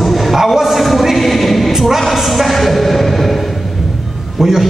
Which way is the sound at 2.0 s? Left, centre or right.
Centre.